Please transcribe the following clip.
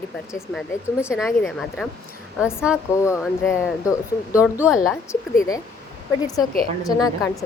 Purchase ಮಾಡಿದೆ. ತುಂಬ ಚೆನ್ನಾಗಿದೆ ಮಾತ್ರ. ಸಾಕು, ಅಂದರೆ ದೊಡ್ಡದು ಅಲ್ಲ, ಚಿಕ್ಕದಿದೆ, but it's okay, ಚೆನ್ನಾಗಿ ಕಾಣಿಸುತ್ತೆ.